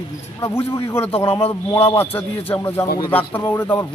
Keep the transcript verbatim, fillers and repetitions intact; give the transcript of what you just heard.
আমরা বুঝবো কী করে তখন? আমরা তো মরা বাচ্চা দিয়েছে, আমরা জানবো না। ডাক্তারবাবুরে তো আবার।